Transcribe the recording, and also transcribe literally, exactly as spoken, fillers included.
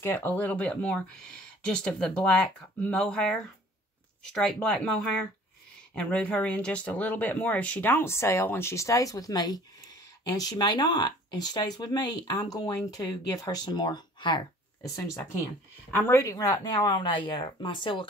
Get a little bit more just of the black mohair, straight black mohair, and root her in just a little bit more. If she don't sell and she stays with me, and she may not, and stays with me, I'm going to give her some more hair as soon as I can. I'm rooting right now on a uh, my silicone.